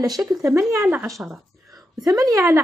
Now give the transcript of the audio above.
شكل 8 على 10، و8 على.